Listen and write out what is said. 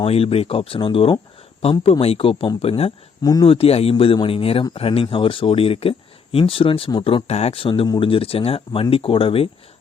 Oil break option வந்து வரும். Pump மைக்கோ பம்புங்க. 350 மணி நேரம் ரன்னிங் ஹவர்ஸ் ஓடி இருக்குது. இன்சூரன்ஸ் மற்றும் டேக்ஸ் வந்து முடிஞ்சிருச்சுங்க. வண்டி கூடவே.